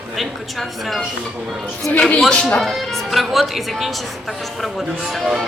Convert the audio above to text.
День почався з пригод і закінчився також пригодами.